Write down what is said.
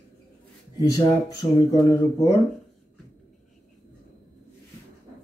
হিসাব সমীকরণের উপর।